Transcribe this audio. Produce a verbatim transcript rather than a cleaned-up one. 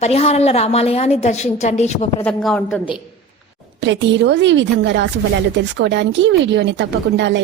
పరిహారాల రామాలయాన్ని దర్శించండి, శుభప్రదంగా ఉంటుంది. ప్రతిరోజు ఈ విధంగా రాశి ఫలాలు తెలుసుకోవడానికి వీడియోని తప్పకుండా లైక్.